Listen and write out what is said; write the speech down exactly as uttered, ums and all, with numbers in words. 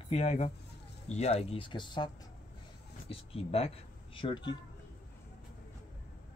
भी आएगा। ये आएगी इसके साथ इसकी बैक शर्ट की।